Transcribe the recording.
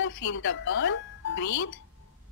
Feel the burn, breathe.